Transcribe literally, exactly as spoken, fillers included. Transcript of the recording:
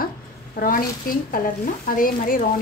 ராணி pink கலர்னால் அதே மாதிரி ராணி.